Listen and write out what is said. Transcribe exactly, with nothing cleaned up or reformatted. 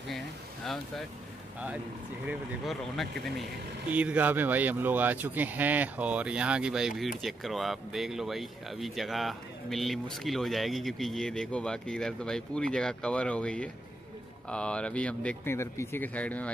हैं। हाँ सर, आज चेहरे पे देखो रौनक कितनी है। ईदगाह में भाई हम लोग आ चुके हैं और यहाँ की भाई भीड़ चेक करो आप, देख लो भाई अभी जगह मिलनी मुश्किल हो जाएगी क्योंकि ये देखो बाकी इधर तो भाई पूरी जगह कवर हो गई है। और अभी हम देखते हैं इधर पीछे के साइड में।